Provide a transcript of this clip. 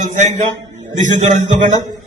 जाईन का देशी चोराच्या दुकानात?